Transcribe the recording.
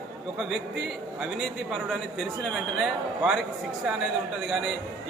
ఒక వ్యక్తి అవినీతి పరుడని తెలిసిన వెంటనే వారికి శిక్ష అనేది ఉంటుంది. కానీ